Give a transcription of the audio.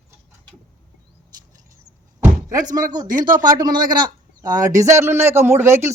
Friends, మనకు దీంతో పాటు మన దగ్గర డిజైర్లు ఉన్నాయి, ఒక మూడు వెహికల్స్.